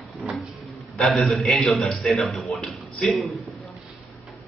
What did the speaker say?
That there's an angel that stirred up the water. See?